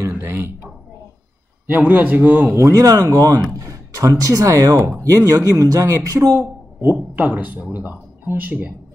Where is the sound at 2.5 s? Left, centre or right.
Right.